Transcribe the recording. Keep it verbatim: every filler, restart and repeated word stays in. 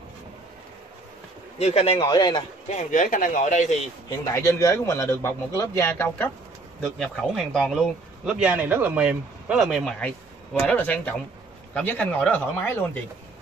Như Khanh đang ngồi ở đây nè, cái hàng ghế Khanh đang ngồi ở đây thì hiện tại trên ghế của mình là được bọc một cái lớp da cao cấp, được nhập khẩu hoàn toàn luôn. Lớp da này rất là mềm, rất là mềm mại và rất là sang trọng. Cảm giác Khanh ngồi rất là thoải mái luôn anh chị.